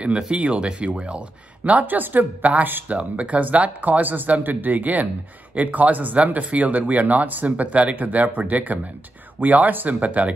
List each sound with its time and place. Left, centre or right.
0.0 s speech: right
1.6 s speech: right